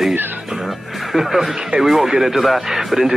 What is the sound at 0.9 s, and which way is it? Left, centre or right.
Speech, centre.